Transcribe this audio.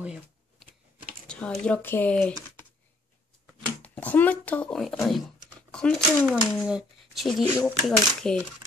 거예요. 자, 이렇게 컴퓨터만 있는 CD 7개가 이렇게.